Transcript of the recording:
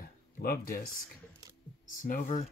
Love Disc, Snover,